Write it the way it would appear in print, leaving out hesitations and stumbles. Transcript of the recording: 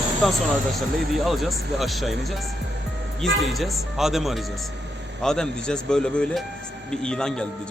Ondan sonra arkadaşlar Lady'yi alacağız ve aşağı ineceğiz. Gizleyeceğiz. Adem'i arayacağız. Adem diyeceğiz, böyle böyle bir ilan geldi diyeceğiz.